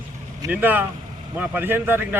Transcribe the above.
నిన్న మా 15 తారీఖు.